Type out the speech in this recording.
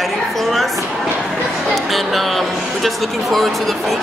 For us, and we're just looking forward to the future.